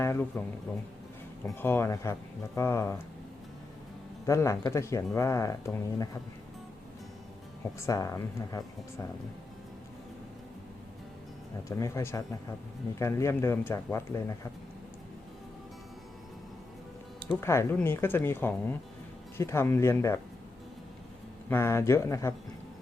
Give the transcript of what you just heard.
รูปหลวงพ่อนะครับ แล้วก็ ด้านหลังก็จะเขียนว่าตรงนี้นะครับ 63 นะครับ 63 อาจจะไม่ค่อยชัดนะครับ มีการเลี่ยมเดิมจากวัดเลยนะครับ รูปถ่ายรุ่นนี้ก็จะมีของที่ทำเรียนแบบ มาเยอะนะครับ